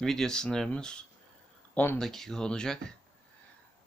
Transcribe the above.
Video sınırımız 10 dakika olacak.